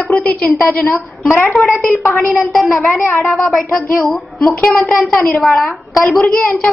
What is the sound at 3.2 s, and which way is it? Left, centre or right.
Speech, centre.